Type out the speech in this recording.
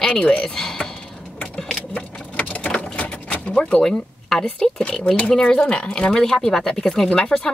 Anyways, we're going out of state today. We're leaving Arizona, and I'm really happy about that because it's going to be my first time